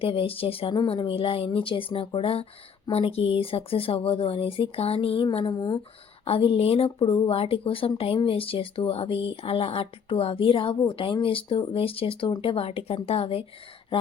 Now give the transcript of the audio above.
Waste చేశాను. మనం ఇలా ఎన్ని చేసినా కూడా మనకి సక్సెస్ అవ్వదు అనేసి. కానీ మనము అవి లేనప్పుడు వాటి కోసం టైం వేస్ట్ చేస్తూ అవి అలా అటు అవి రావు, టైం వేస్ట్ చేస్తూ ఉంటే వాటికంతా అవే.